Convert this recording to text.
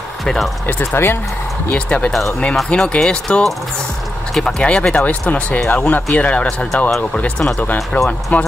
Petado. Este está bien y este ha petado. Me imagino que esto... Es que para que haya petado esto, no sé, alguna piedra le habrá saltado o algo, porque esto no toca. Pero bueno, vamos a